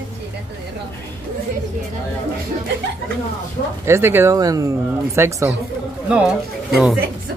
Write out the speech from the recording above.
Este quedó en sexto. No. No.